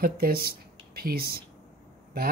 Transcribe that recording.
Put this piece back.